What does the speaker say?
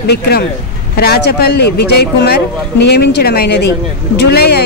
Vikram, Rachapalli Vijay Kumar నియమించడమైనది. July.